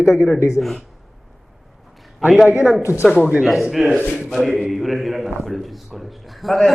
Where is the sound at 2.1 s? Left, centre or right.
Centre.